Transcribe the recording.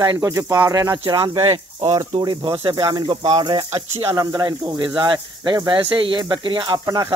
इनको जो पाल रहे हैं ना चरांद पे और तूड़ी भोसे पे हम इनको पाल रहे हैं, अच्छी अल्हम्दुलिल्लाह इनको ग़िज़ा है। लेकिन वैसे ये बकरियां अपना।